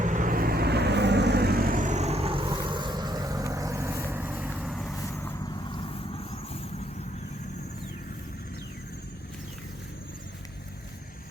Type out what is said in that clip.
(no speech)